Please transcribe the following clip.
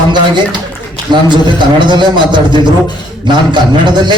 ಹಂಗಾಗಿ ನನ್ನ ಜೊತೆ ಕನ್ನಡದಲ್ಲೇ ಮಾತಾಡ್ತಿದ್ರು. ನಾನು ಕನ್ನಡದಲ್ಲೇ.